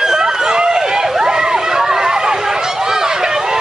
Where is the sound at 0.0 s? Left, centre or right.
Right.